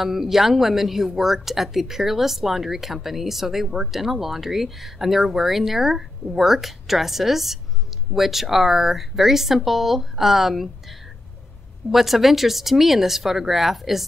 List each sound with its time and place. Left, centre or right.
0.0 s a woman's voice: centre
11.9 s a woman's voice: centre